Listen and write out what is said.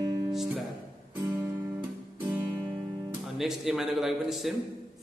Slap. Next ए माइनरको लागि पनि same.